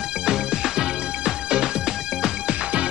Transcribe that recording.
(no speech)